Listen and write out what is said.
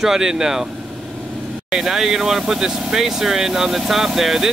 Strut in now. Okay, now you're gonna wanna put the spacer in on the top there. This